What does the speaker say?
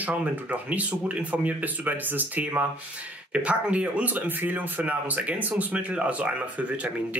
Wenn du noch nicht so gut informiert bist über dieses Thema. Wir packen dir unsere Empfehlung für Nahrungsergänzungsmittel, also einmal für Vitamin D.